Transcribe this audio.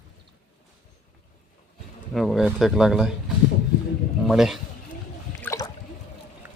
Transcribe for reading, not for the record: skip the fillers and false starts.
हे बघा, इथे एक लागलाय मडे.